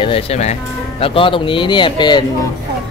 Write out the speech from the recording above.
เลยใช่ไหม แล้วก็ตรงนี้เนี่ยเป็น